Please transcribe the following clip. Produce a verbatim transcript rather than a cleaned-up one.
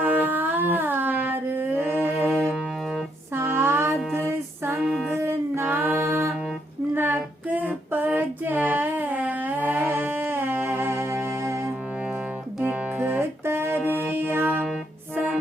साध संग नानक भजै। बिख तरिया।